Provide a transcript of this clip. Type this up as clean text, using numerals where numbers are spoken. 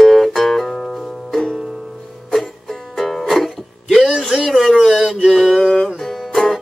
Gypsy Ranger.